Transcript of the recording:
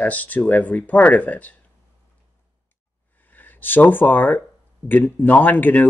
To every part of it. So far, nongnu